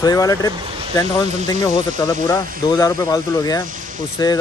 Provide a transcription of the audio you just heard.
तो ये वाला ट्रिप 10,000 समथिंग में हो सकता था पूरा, 2,000 रुपये फालतू हो गया है, उससे।